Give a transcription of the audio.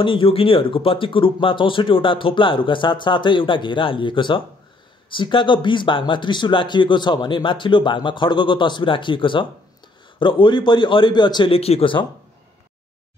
पनि योगिनीहरूको प्रतीकको रूपमा 64वटा थोप्लाहरूका साथसाथै एउटा घेरा हालिएको छ। सिक्काको बीच भागमा त्रिशूल राखिएको छ भने माथिल्लो भागमा खड्गको तस्बिर राखिएको छ र वरिपरि अरबी अक्षर लेखिएको छ।